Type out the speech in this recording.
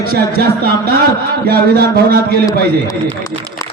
पेक्षा जास्त आमदार या विधान भवनात गेले पाहिजे.